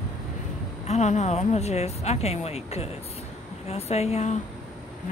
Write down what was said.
I don't know. I can't wait, because like I say, y'all,